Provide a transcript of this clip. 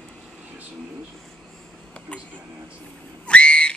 Here's some news. It was a bad accident.